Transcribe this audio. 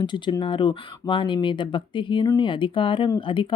ఉంచుచున్నారు. వాని మీద భక్తిహీనుని అధికారం.